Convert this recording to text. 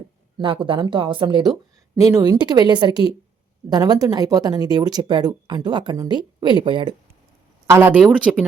నాకు ధనంతో అవసరం లేదు, నేను ఇంటికి వెళ్ళేసరికి ధనవంతుడిని అయిపోతానని దేవుడు చెప్పాడు అంటూ అక్కడి నుండి వెళ్ళిపోయాడు. అలా దేవుడు చెప్పిన.